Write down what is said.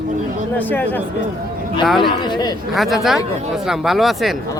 তাহলে হ্যাঁ চাচা আসসালাম, ভালো আছেন?